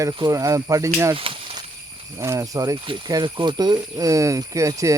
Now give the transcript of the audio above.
പടിഞ്ഞാട്ട്, sorry, കിഴക്കോട്ട്.